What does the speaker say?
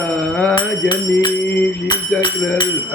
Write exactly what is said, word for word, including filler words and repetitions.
Rajani Sri Chakra.